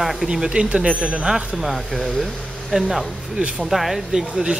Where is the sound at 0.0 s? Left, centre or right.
Centre.